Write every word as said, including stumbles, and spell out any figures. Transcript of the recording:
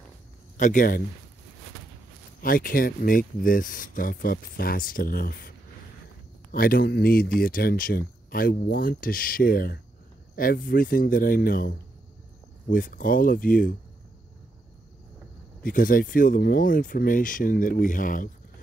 Again, I can't make this stuff up fast enough. I don't need the attention. I want to share everything that I know with all of you, because I feel the more information that we have,